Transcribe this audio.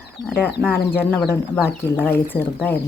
ഒരു നാലഞ്ചെണ്ണം ഇവിടെ ബാക്കിയുള്ളത്, അതിൽ ചെറുതായിരുന്നു.